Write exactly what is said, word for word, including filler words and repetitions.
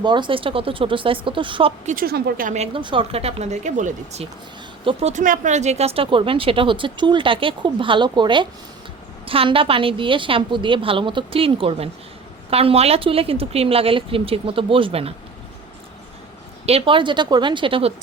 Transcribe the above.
বড় সাইজটা কত, ছোট সাইজ কত, সব কিছু সম্পর্কে আমি একদম শর্টকাটে আপনাদেরকে বলে দিচ্ছি। তো প্রথমে আপনারা যে কাজটা করবেন সেটা হচ্ছে চুলটাকে খুব ভালো করে ঠান্ডা পানি দিয়ে, শ্যাম্পু দিয়ে ভালো মতো ক্লিন করবেন, কারণ ময়লা চুলে কিন্তু ক্রিম লাগালে ক্রিম ঠিক মতো বসবে না। এরপর যেটা করবেন সেটা হচ্ছে।